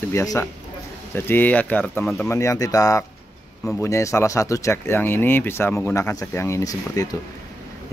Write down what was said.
Biasa. Jadi agar teman-teman yang tidak mempunyai salah satu jack yang ini bisa menggunakan jack yang ini seperti itu.